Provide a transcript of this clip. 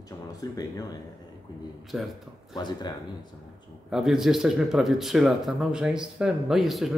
Diciamo, il nostro impegno e quindi Certo. Quasi 3 anni, insomma, siamo qui. A więc jesteśmy prawie 3 lata małżeństwem, no i jesteśmy